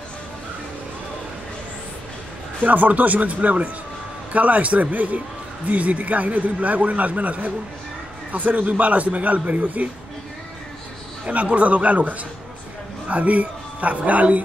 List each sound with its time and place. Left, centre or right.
2.6 s a man's voice: right
11.2 s a man's voice: right